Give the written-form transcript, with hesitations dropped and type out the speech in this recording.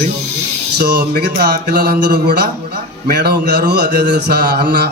So మిగతా పిల్లలందరూ కూడా మేడం గారు అదే అన్న.